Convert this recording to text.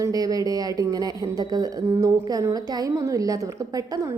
Day by day ആയിട്ട് ഇങ്ങനെ എന്തൊക്കെ നോക്കാനുള്ള ടൈമൊന്നും ഇല്ലാത്തവർക്ക് പെട്ടെന്ന്.